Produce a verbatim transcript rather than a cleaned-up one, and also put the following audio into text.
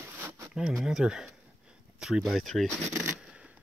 And another three by three.